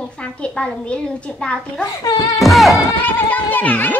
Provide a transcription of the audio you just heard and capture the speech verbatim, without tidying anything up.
សាមទៀតបើល្មៀលលឿនជាងដាវទៀតហ៎។ ហើយមិនចង់ទៀត។